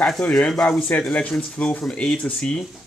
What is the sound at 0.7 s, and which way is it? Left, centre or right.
Speech, left.